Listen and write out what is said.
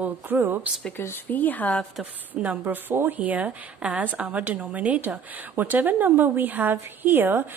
Groups because we have the number 4 here as our denominator. Whatever number we have here,